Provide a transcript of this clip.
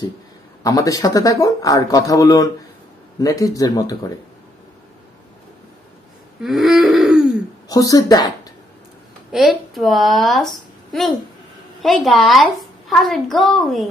আমাদের সাথে থাকুন আর কথা বলুন নেটিভসদের মতো করে। Who said that? It was me. Hey guys, how's it going?